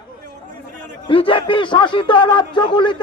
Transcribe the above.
BJP শাসিত রাজ্যগুলিতে।